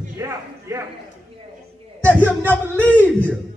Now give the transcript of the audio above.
That he'll never leave you.